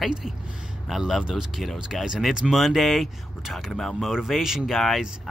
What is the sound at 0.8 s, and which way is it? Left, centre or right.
Speech, centre.